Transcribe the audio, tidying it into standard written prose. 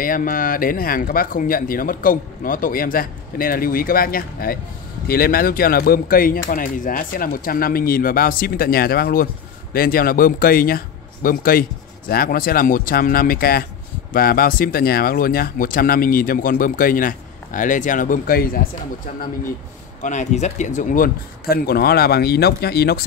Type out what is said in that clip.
Em đến hàng các bác không nhận thì nó mất công, nó tội em ra, cho nên là lưu ý các bác nhá. Đấy. Thì lên mã giúp cho em là bơm cây nhá. Con này thì giá sẽ là 150.000 và bao ship đến tận nhà cho bác luôn. Lên cho em là bơm cây nhá. Bơm cây giá của nó sẽ là 150k và bao ship tận nhà bác luôn nhá. 150.000 cho một con bơm cây như này. Đấy, lên cho em là bơm cây giá sẽ là 150.000. Con này thì rất tiện dụng luôn. Thân của nó là bằng inox nhá, inox.